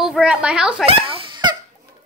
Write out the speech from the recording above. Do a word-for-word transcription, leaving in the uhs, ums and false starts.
Over at my house right now.